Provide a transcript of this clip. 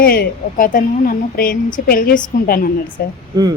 ఒక అతను నన్ను ప్రేమించి పెళ్లి చేసుకుంటాను అన్నాడు సార్.